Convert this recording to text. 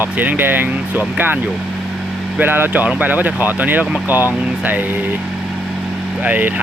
สีแดงๆสวมก้านอยู่ เวลาเราเจาะลงไปเราก็จะถอดตัวนี้แล้วก็มากองใส่ ไอ้